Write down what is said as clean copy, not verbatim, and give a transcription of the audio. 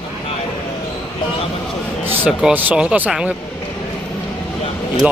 สกอร์2-3ครับ